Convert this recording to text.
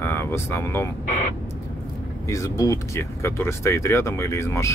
В основном из будки, которая стоит рядом, или из машины.